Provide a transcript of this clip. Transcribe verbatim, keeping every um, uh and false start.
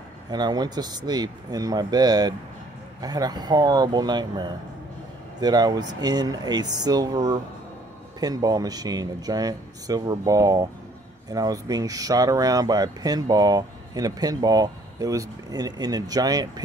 And I went to sleep in my bed. I had a horrible nightmare that I was in a silver pinball machine, a giant silver ball, and I was being shot around by a pinball in a pinball that was in, in a giant